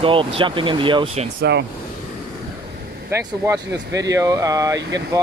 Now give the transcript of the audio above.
Gold jumping in the ocean. So thanks for watching this video. You can get involved.